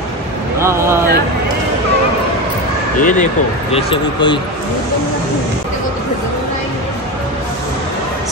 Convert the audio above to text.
हाय, ये देखो जैसे भी कोई।